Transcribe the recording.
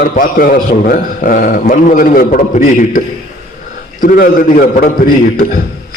பார்க்கறதா சொல்றேன். மன்மதனுங்கிற படம் பெரிய ஹிட்டு, திருடாதடிங்கிற படம் பெரிய ஹிட்டு.